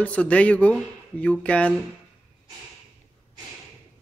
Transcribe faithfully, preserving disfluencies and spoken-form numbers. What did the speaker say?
So there you go, you can.